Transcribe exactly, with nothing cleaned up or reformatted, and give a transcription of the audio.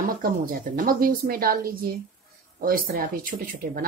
नमक कम हो जाए तो नमक भी उसमें डाल लीजिए। और इस तरह आप ये छोटे छोटे बना।